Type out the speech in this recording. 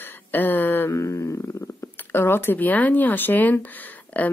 رطب يعني عشان.